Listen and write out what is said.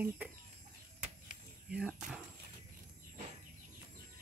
Yeah.